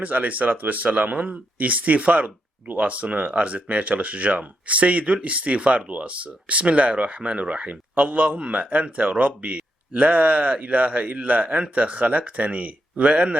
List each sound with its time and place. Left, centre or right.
0.0 s speech: right